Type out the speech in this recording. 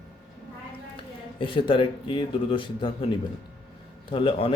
এসে তার একটি দ্রুত সিদ্ধান্ত নেবেন। তাহলে অনেক।